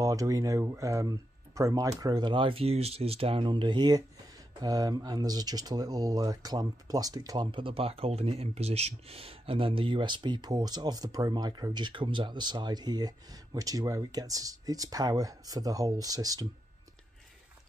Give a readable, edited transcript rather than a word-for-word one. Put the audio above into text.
Arduino ProMicro that I've used is down under here, and there's just a little clamp, plastic clamp at the back holding it in position, and then the USB port of the ProMicro just comes out the side here, which is where it gets its power for the whole system.